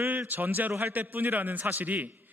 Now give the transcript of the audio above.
전제로 할 때뿐이라는 사실이